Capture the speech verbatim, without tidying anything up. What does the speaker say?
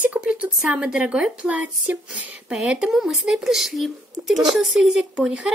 Куплю тут самое дорогое платье. Поэтому мы сюда и пришли. Ты решила своих взять пони.